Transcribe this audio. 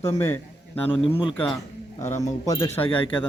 ಮತ್ತೊಮ್ಮೆ ನಾನು ನಿಮ್ಮ ಮೂಲಕ ನಮ್ಮ ಉಪಾಧ್ಯಕ್ಷರಾಗಿ ಆಯ್ಕೆಯಾದ.